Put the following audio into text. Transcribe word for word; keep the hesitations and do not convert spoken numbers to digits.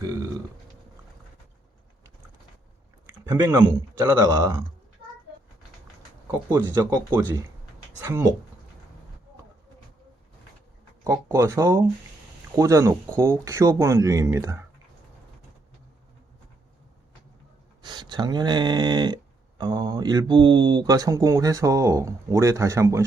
그 편백나무 잘라다가 꺾꽂이죠, 꺾꽂이. 삽목 꺾어서 꽂아 놓고 키워보는 중입니다. 작년에 어, 일부가 성공을 해서 올해 다시 한번.